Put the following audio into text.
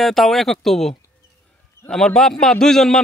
তাও একক তবু। আমার বাপ মা দুইজন মানুষ।